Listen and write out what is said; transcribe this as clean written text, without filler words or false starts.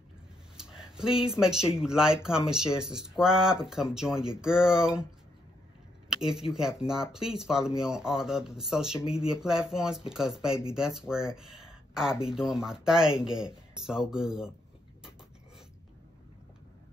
Please make sure you like, comment, share, subscribe, and come join your girl. If you have not, please follow me on all the other social media platforms because, baby, that's where I be doing my thing at. So good.